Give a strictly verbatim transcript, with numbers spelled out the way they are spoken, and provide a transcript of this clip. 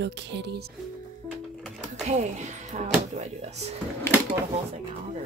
Little kitties. Okay, how do I do this? Pull the whole thing out or?